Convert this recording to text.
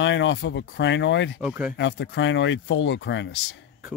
Off of a crinoid. Okay. Off the crinoid Pholocrinus.